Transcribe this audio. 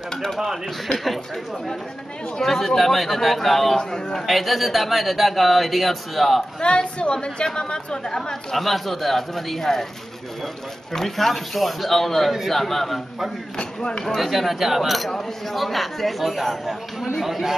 这是丹麦的蛋糕哦，哎，这是丹麦的蛋糕，一定要吃哦。那是我们家妈妈做的，阿嬷做的。阿嬷做的啊，这么厉害。是欧了，是阿嬷吗？你就叫她叫阿嬷。欧达。欧达，欧达。